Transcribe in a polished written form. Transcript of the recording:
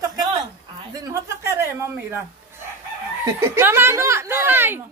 Si nosotros queremos, mira. Mamá, no, no hay.